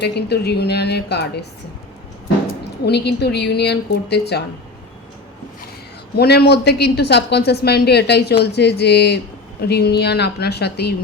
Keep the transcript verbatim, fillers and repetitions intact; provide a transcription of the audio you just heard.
এটা কিন্তু রিউনিয়নের কার্ড এসছে। উনি কিন্তু রিউনিয়ন করতে চান। মনের মধ্যে কিন্তু সাবকনসিয়াস মাইন্ডে এটাই চলছে যে রিউনিয়ন আপনার সাথে।